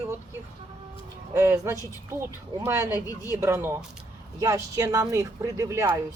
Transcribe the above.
Виводків. Значить, тут у мене відібрано, я ще на них придивляюсь.